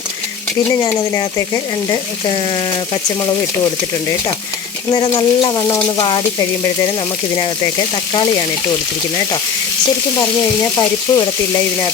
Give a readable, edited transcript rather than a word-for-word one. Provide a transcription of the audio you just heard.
പിന്നെ ഞാനതിനകത്തേക്ക് 2 പച്ചമുളകും ഇട്ട് കൊടുത്തിട്ടുണ്ട് കേട്ടോ. അന്നേരം നല്ലവണ്ണം ഒന്ന് വാടി കഴിയുമ്പോഴത്തേനും നമുക്കിതിനകത്തേക്ക് തക്കാളിയാണ് ഇട്ട് കൊടുത്തിരിക്കുന്നത് കേട്ടോ. ശരിക്കും പറഞ്ഞു കഴിഞ്ഞാൽ പരിപ്പ് ഇടത്തില്ല ഇതിനകത്ത്.